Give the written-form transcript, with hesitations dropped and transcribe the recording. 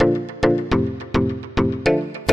(no speech)